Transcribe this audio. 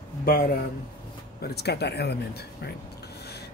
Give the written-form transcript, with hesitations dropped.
But it's got that element, right?